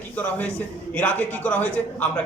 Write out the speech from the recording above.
কি করা হয়েছে, ইরাকে কি করা হয়েছে, আমরা।